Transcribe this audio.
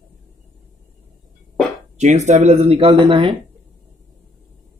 Chain stabiliser निकाल देना है।